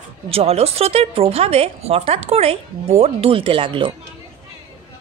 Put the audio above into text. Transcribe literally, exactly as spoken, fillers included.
জলস্রোতের প্রভাবে হঠাৎ করে বোট দুলতে লাগলো।